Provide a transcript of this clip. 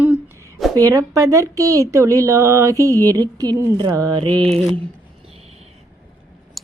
பிறப்பதற்கே தொழிலாகி இருக்கின்றாரே.